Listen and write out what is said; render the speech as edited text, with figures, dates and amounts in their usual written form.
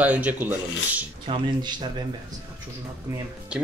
Ay önce kullanılmış. Kamil'in dişler bembeyaz ya. Çocuğun hakkını yeme.